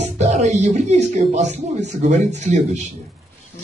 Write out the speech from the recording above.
Старая еврейская пословица говорит следующее.